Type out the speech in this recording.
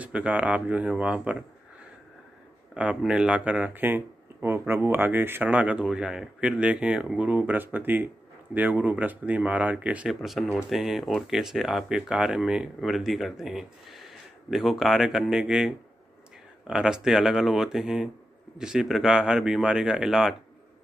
इस प्रकार आप जो है वहाँ पर अपने लाकर रखें और प्रभु आगे शरणागत हो जाएं। फिर देखें गुरु बृहस्पति, देवगुरु बृहस्पति महाराज कैसे प्रसन्न होते हैं और कैसे आपके कार्य में वृद्धि करते हैं। देखो, कार्य करने के रास्ते अलग अलग होते हैं। जिसी प्रकार हर बीमारी का इलाज।